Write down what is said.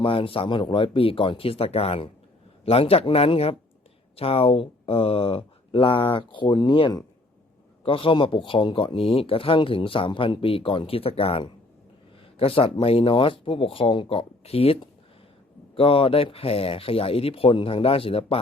มาณ 3,600 ปีก่อนคริสตกาล หลังจากนั้นครับ ชาว ลาโคเนียน ก็เข้ามาปกครองเกาะนี้กระทั่งถึง 3,000 ปีก่อนคริสตกาล กษัตริย์ไมนอสผู้ปกครองเกาะครีต ก็ได้แผ่ขยายอิทธิพลทางด้านศิลปะ